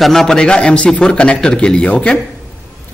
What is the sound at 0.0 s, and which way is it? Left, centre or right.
Speech, centre.